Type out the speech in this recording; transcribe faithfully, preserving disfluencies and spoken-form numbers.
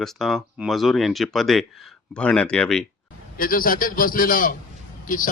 मजूर यांची पदे भरण्यात यावी. याच्यासाठीच बसलेला आहोत की.